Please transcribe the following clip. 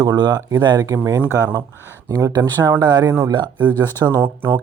കൊള്ളുക. ഇതായിരിക്കും മെയിൻ കാരണം. നിങ്ങൾ ടെൻഷൻ ആവേണ്ട കാര്യമൊന്നുമില്ല. ഇത് ജസ്റ്റ്.